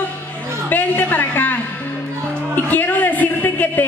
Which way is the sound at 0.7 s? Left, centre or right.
Left.